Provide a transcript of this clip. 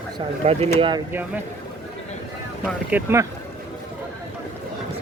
શાકભાજી લેવા આવી ગયા અમે માર્કેટમાં.